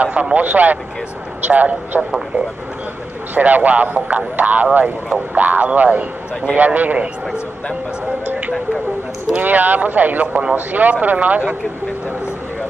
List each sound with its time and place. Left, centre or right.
0.0 s speech: right
3.3 s speech: right
9.3 s speech: right
10.2 s speech: right
10.5 s speech: right